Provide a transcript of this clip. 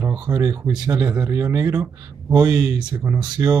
Trabajadores Judiciales de Río Negro. Hoy se conoció.